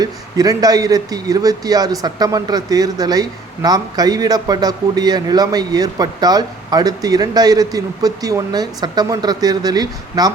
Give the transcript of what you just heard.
2026 சட்டமன்ற தேர்தலை நாம் கைவிடப்படக்கூடிய நிலைமை ஏற்பட்டால் அடுத்து 2031 சட்டமன்ற தேர்தலில் நாம்.